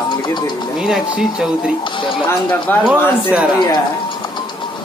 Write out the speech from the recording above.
நம்மளுக்கே தெரியல. மீனாட்சி சௌத்ரி தெரியல. அங்க பாரு. மோகன் சாரா?